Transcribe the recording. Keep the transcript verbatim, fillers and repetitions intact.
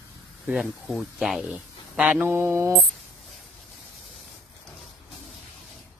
เพื่อนคู่ใจตานู